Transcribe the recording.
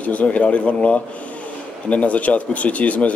Tím jsme vyhráli 2-0. Hned na začátku třetí jsme